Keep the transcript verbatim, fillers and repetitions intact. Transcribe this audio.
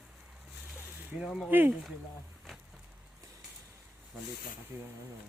Pinakamakuha din sila. Maliit lang kasi yung ano.